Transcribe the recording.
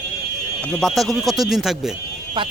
আপনার বাঁধাকপি কতদিন থাকবে?